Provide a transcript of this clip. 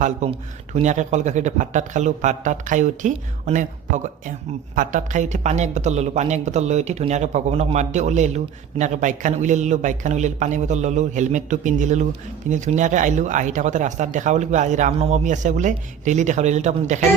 ভাল পাওঁ। ধুনীয়াকৈ কল গাখীৰ ভাত তাত খালোঁ। ভাত তাত খাই উঠি মানে ভাত তাত খাই উঠি পানী এক বটল ল'লোঁ। পানী এক বটল লৈ উঠি ধুনীয়াকৈ ভগৱানক মাত দি ওলাই আহিলোঁ। ধুনীয়াকৈ বাইকখন উলিয়াই ল'লোঁ। বাইকখন উলিয়াই পানী বটল ল'লোঁ, হেলমেটটো পিন্ধি ল'লোঁ। পিন্ধি ধুনীয়াকৈ আহিলোঁ। আহি থাকোঁতে ৰাস্তাত দেখা পালোঁ কিবা আজি ৰাম নৱমী আছে বোলে, ৰেলী দেখা, ৰেলীটো আপোনাক দেখাই।